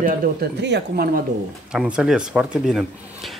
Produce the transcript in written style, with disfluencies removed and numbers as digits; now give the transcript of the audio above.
De 3, acum numai două. Am înțeles, foarte bine.